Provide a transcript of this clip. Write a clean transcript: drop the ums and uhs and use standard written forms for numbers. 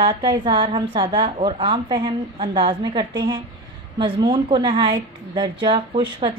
का इजहार हम सादा और आम फ़हम अंदाज़ में करते हैं। मज़मून को नहायत दर्जा खुश।